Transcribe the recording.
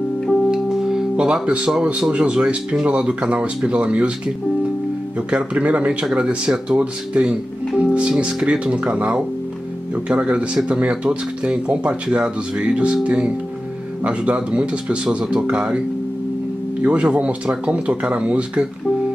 Olá pessoal, eu sou o Josué Espíndola do canal Espíndola Music. Eu quero primeiramente agradecer a todos que têm se inscrito no canal. Eu quero agradecer também a todos que têm compartilhado os vídeos, que têm ajudado muitas pessoas a tocarem. E hoje eu vou mostrar como tocar a música.